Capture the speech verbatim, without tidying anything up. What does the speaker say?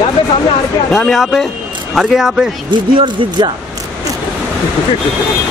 यहाँ पे सामने आर के मैम यहाँ पे, आर के यहाँ पे। दीदी और जीजा।